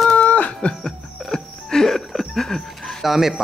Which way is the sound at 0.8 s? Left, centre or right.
Centre.